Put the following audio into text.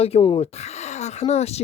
작용을 다 하나씩.